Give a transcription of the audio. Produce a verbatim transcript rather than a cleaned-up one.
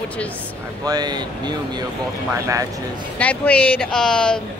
Which is... I played Mew Mew both of my matches. And I played uh,